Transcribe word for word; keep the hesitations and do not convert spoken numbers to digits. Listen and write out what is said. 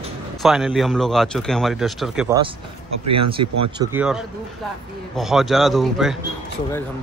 Finally हम लोग आ चुके हैं हमारी डस्टर के पास और प्रियांशी पहुंच चुकी है और बहुत ज़्यादा धूप है। सो गाइस हम।